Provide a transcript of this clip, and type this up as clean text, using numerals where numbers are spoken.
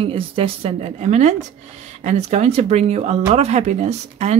Is destined and imminent, and it's going to bring you a lot of happiness and